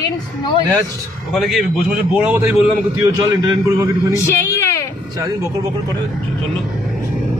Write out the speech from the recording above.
Next ওখানে গিয়ে বসে বসে বোর হবো, তাই বললাম ওকে তুইও চল, এন্টারটেইন করবি আমাকে একটুখানি। সেই রে। সারাদিন বকর বকর করে চললো।